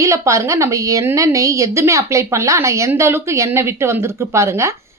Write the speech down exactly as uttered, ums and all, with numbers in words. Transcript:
கீழே பாருங்கள், நம்ம எண்ணெய் நெய் எதுவுமே அப்ளை பண்ணல. ஆனால் எந்த அளவுக்கு எண்ணெய் விட்டு வந்திருக்கு பாருங்கள்.